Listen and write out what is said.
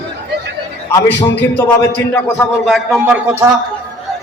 আমি সংক্ষিপ্তভাবে তিনটা কথা বলবো। এক নম্বর কথা,